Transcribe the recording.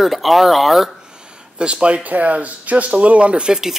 RR. This bike has just a little under 53.